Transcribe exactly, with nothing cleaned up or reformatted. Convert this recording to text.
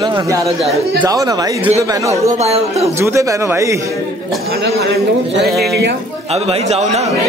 जा रहा जा रहा। जाओ ना भाई, जूते पहनो, जूते पहनो भाई। अब भाई जाओ ना।